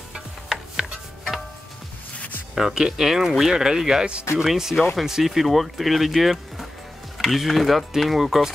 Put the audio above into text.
Okay, and we are ready, guys, to rinse it off and see if it worked really good. Usually that thing will cost